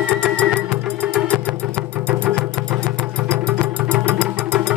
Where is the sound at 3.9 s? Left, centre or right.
Right.